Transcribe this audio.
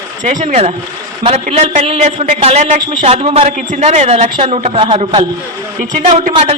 చేసింది కదా. మన పిల్లలు పెళ్లి చేసుకుంటే కళ్యాణ లక్ష్మి షాది ముబారక్ ఇచ్చిందా లేదా? 1,116 రూపాయలు ఇచ్చిందా? ఉట్టి మాటలు.